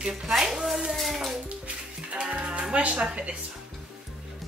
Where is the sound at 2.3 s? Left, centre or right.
Right.